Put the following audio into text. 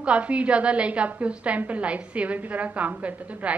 काफ़ी ज़्यादा लाइक आपके उस टाइम पे लाइफ सेवर की तरह काम करता है। तो ड्राई।